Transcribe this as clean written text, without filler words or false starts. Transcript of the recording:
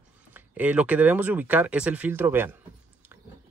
Lo que debemos de ubicar es el filtro, vean.